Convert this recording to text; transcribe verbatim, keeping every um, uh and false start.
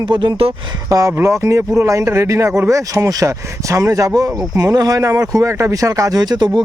পর্যন্ত ব্লক নিয়ে পুরো লাইনটা রেডি না করবে সমস্যা। সামনে যাব, মনে হয় না আমার খুব একটা বিশাল কাজ হয়েছে, তবুও।